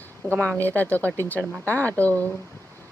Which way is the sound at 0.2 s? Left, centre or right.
Centre.